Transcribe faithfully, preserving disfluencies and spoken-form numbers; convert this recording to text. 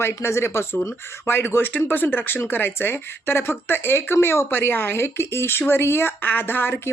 वाईट नजरेपासून, वाईट गोष्टींपासून रक्षण करायचं आहे, तर फक्त एकमेव पर्याय आहे की ईश्वरीय आधार.